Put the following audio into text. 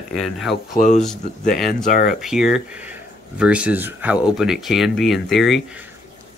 And how closed the ends are up here versus how open it can be in theory.